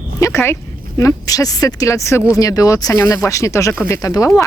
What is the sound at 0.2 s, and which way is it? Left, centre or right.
Speech, left.